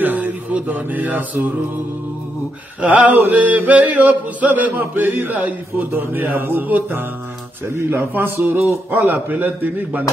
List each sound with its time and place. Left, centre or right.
0.0 s mantra: right
2.8 s chant: centre; by 6.6 s right
6.7 s speech: right